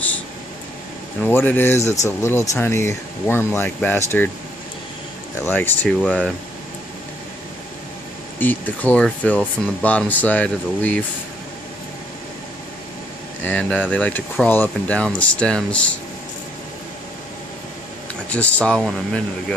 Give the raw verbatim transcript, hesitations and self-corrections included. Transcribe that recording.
And what it is, it's a little tiny worm-like bastard that likes to uh, eat the chlorophyll from the bottom side of the leaf. And uh, they like to crawl up and down the stems. I just saw one a minute ago.